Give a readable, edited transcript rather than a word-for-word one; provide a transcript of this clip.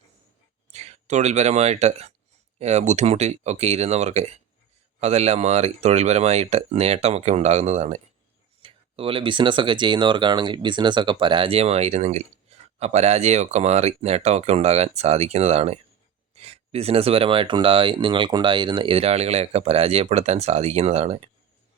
തൊഴിൽപരമായിട്ട് ബുദ്ധിമുട്ടിൽ ഒക്കെ ഇരുന്നവർക്ക് അതെല്ലാം മാറി തൊഴിൽപരമായിട്ട് നേട്ടമൊക്കെ ഉണ്ടാകുന്നതാണ്. അതുപോലെ ബിസിനസ്സൊക്കെ ചെയ്യുന്നവർക്കാണെങ്കിൽ ബിസിനസ്സൊക്കെ പരാജയമായിരുന്നെങ്കിൽ ആ പരാജയമൊക്കെ മാറി നേട്ടമൊക്കെ ഉണ്ടാകാൻ സാധിക്കുന്നതാണ്. ബിസിനസ് പരമായിട്ടുണ്ടായി നിങ്ങൾക്കുണ്ടായിരുന്ന എതിരാളികളെയൊക്കെ പരാജയപ്പെടുത്താൻ സാധിക്കുന്നതാണ്.